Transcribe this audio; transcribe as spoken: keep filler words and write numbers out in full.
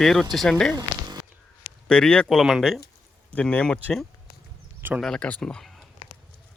పేరు వచ్చేసండి పెరియ కులం అండి. దీని నేమ్ వచ్చి చూడండి ఎలా కాస్తుందో.